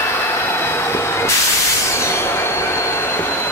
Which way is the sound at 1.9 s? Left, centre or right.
Left.